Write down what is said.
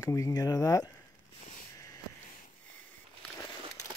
We can get out of that.